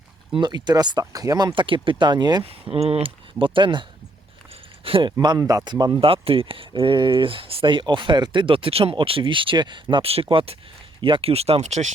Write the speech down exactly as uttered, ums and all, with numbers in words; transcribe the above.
No i teraz tak, ja mam takie pytanie, mm, bo ten mandat, mandaty z tej oferty dotyczą oczywiście na przykład, jak już tam wcześniej